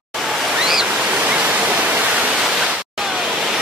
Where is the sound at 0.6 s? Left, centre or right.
Centre.